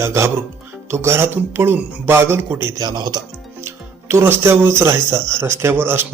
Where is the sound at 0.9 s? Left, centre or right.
Right.